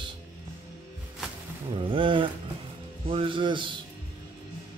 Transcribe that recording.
More of that. What is this?